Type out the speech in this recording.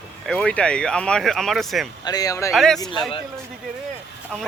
ওইটাই আমারও সেম। আরে আমরা আরে ইঞ্জিন লাভার। সাইকেল ওইদিকে রে, আমরা।